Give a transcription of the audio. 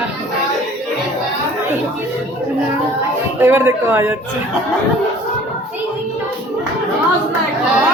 এবার দেখতে পাওয়া যাচ্ছে।